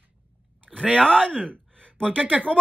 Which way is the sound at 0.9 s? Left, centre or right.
Left.